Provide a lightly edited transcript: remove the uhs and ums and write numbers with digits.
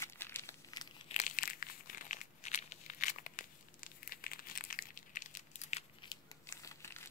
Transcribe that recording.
(no speech)